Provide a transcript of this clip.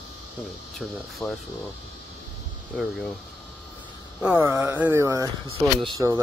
Let me turn that flasher off. There we go. Alright, anyway, just wanted to show that.